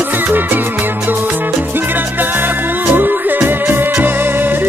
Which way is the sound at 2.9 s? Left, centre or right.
Right.